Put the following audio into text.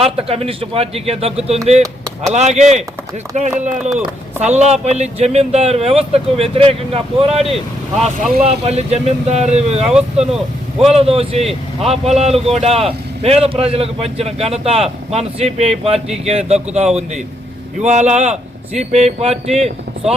భారత కమ్యూనిస్టు పార్టీకే దక్కుతుంది. అలాగే కృష్ణా జిల్లాలో సల్లాపల్లి జమీందారు వ్యవస్థకు వ్యతిరేకంగా పోరాడి ఆ సల్లాపల్లి జమీందారు వ్యవస్థను కూలదోసి ఆ పొలాలు కూడా పేద ప్రజలకు పంచిన ఘనత మన సిపిఐ పార్టీకే దక్కుతా ఉంది. ఇవాళ సిపిఐ పార్టీ.